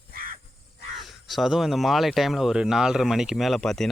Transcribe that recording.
So அதுவும் இந்த மாலை டைமில் ஒரு 4:30 மணிக்கு மேலே பார்த்தீங்கன்னா.